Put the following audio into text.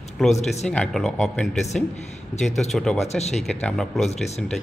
Close dressing, আর একটা হলো open dressing. যেহেতু ছোটো বাচ্চা সেই ক্ষেত্রে আমরা ক্লোজ ড্রেসিংটা।